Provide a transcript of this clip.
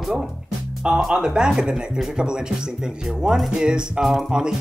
Going. On the back of the neck, there's a couple interesting things here. One is on the